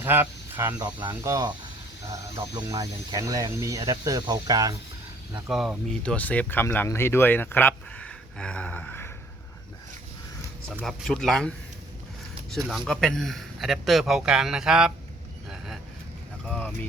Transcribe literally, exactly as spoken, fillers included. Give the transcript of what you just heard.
ครับคาน drop หลังก็ drop ลงมาอย่างแข็งแรงมีอะแดปเตอร์เพลากลาง แล้วก็มีตัว safe ค้ำหลังให้ด้วยนะครับ อ่า สำหรับชุดหลัง ชุดหลังก็เป็นอะแดปเตอร์เพลากลางนะครับนะฮะแล้วก็มี